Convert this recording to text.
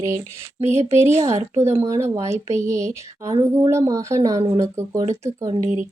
மிகப்பெரிய அற்புதமான வாய்ப்பையே அனுகூலமாக நான் உனக்கு கொடுத்து கொண்டிருக்கிறேன்.